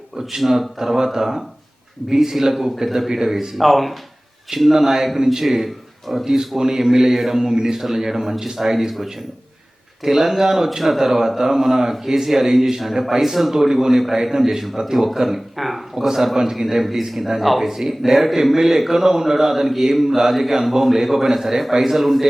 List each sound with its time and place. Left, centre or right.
0.3 s a man's voice: centre
3.5 s speech: centre
4.7 s a man's voice: centre
5.6 s a sound: centre
6.2 s a man's voice: centre
7.5 s a man's voice: right; by 15.8 s centre
16.0 s a man's voice: centre